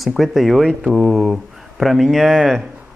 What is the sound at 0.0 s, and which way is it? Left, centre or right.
Speech, centre.